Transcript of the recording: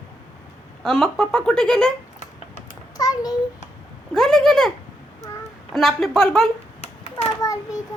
मग पप्पा कुठे गेले? घरी गेले. आणि आपले बलबल?